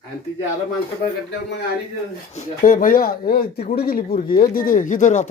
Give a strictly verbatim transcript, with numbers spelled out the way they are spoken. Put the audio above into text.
आणि ती आलं माणसं बघितल्यावर मग आणि ए भैया, ए ती कुठे गेली पोरगी? ए दिदी, ही धर आता.